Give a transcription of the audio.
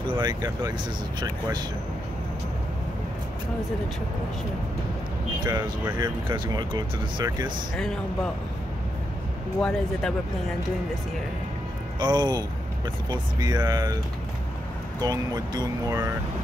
I feel like this is a trick question. How is it a trick question? Because we're here because we want to go to the circus. I know, but what is it that we're planning on doing this year? Oh, we're supposed to be doing more.